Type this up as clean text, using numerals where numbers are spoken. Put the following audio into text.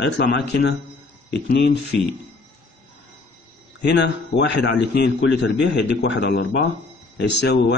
هيطلع معاك هنا 2 في هنا 1 على 2 كل تربيع هيديك 1 على 4 هيساوي.